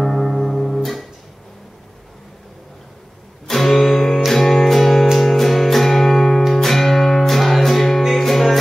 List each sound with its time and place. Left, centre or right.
0.0 s music: centre
3.4 s music: centre